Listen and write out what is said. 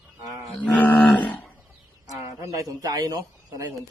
ทีนี้ ท่านใดสนใจเนาะท่านใดสน